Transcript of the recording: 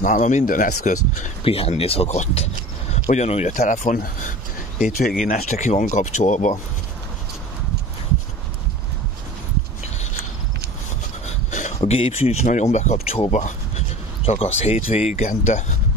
Nálam minden eszköz pihenni szokott. Ugyanúgy a telefon hétvégén este ki van kapcsolva. A gép sincs nagyon bekapcsolva, csak az hétvégente.